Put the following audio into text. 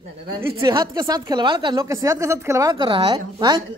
इस सेहत के साथ खिलवाड़ कर, लोग के सेहत के साथ खिलवाड़ कर रहा है, हैं?